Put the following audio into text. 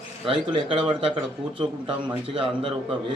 రైతులు ఎక్కడ పడితే అక్కడ కూర్చోకుంటాం, మంచిగా అందరూ ఒక.